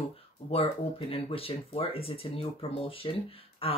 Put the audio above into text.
Were open and wishing for? Is it a new promotion?